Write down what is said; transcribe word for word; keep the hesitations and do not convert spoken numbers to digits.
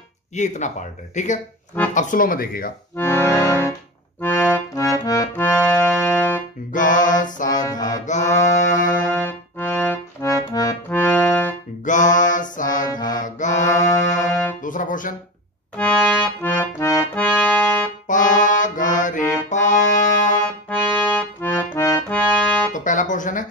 ये इतना पार्ट है, ठीक है। अब स्लो में देखिएगा, गा सा धा गा, गा सा धा गा, दूसरा पोर्शन पा गा रे पा, तो पहला पोर्शन है।